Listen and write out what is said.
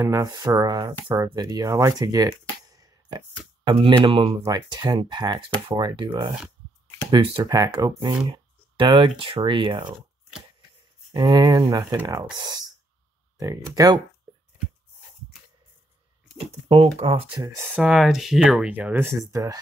Enough for a video. I like to get a minimum of like 10 packs before I do a booster pack opening. Dugtrio. And nothing else. There you go. Get the bulk off to the side. Here we go. This is the